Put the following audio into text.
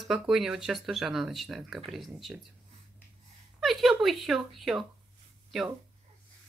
Спокойнее. Вот сейчас тоже она начинает капризничать.